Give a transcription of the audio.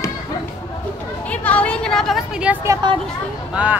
Ini Pak Win, kenapa harus video setiap pagi sih? Pak.